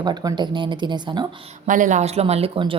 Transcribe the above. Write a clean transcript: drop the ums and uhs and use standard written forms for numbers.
పట్టుకుంటే నేనే తినేసాను. మళ్ళీ లాస్ట్లో మళ్ళీ కొంచెం.